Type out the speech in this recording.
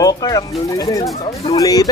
Walker, ang Blue Label. Blue Label.